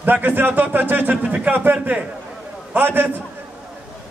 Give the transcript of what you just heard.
Dacă se adoptă acest certificat verde, haideți!